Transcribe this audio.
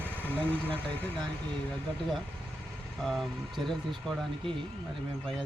ఉల్లంఘించినట్లయితే దానికి తగ్గట్టుగా చర్యలు తీసుకోవడానికి మరి మేము పై.